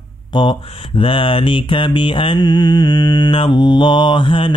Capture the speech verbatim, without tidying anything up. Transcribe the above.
ذلك بأن الله.